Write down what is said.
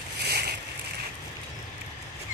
(no speech)